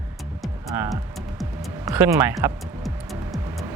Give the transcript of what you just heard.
ขึ้นใหม่ครับ